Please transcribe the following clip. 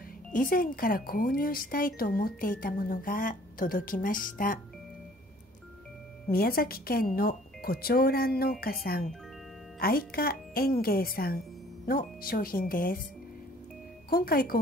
以前から購入したいと思っていたものが届きました。宮崎県の胡蝶蘭農家さん、愛花園芸さんの商品です。今回購